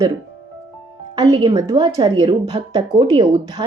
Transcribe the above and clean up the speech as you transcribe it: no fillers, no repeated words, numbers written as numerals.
ಅಲ್ಲಿಗೆ ಮಧ್ವಾಚಾರ್ಯರು ಭಕ್ತ ಕೋಟಿಯ ಉದ್ಧಾರ.